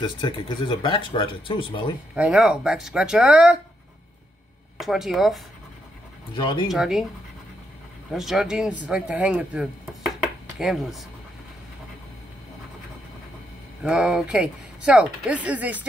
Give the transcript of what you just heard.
This ticket, because there's a back scratcher too, Smelly. I know. Back scratcher. 20 off. Jardine. Jardine. Those Jardines like to hang with the gamblers. Okay. So, this is a